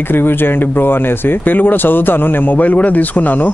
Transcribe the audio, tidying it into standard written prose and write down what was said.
Review చేయండి bro అనేసి. పేర్లు కూడా చదువుతాను, నేను మొబైల్ కూడా తీసుకున్నాను.